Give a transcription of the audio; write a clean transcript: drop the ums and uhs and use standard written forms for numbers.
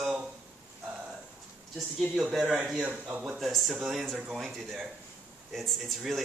Just to give you a better idea of what the civilians are going through there, it's really